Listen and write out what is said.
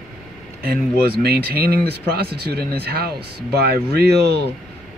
and was maintaining this prostitute in his house by real